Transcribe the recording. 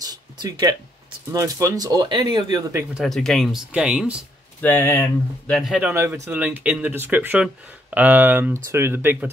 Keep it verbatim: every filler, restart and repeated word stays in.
To get Nice Buns or any of the other Big Potato Games games, then then head on over to the link in the description um, to the Big Potato.